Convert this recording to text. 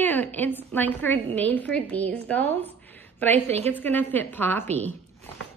It's like made for these dolls, but I think it's gonna fit Poppy.